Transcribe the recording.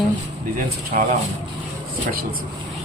Designs చాలా ఉన్నాయి specials.